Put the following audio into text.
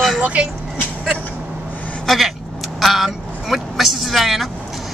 Looking. Okay, I'm with my sister Diana.